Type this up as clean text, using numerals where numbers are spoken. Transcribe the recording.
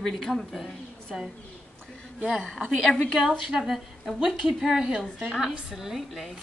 Really comfy. So yeah, I think every girl should have a wicked pair of heels, don't you? Absolutely.